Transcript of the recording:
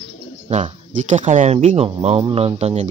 Nah, jika kalian bingung mau menontonnya di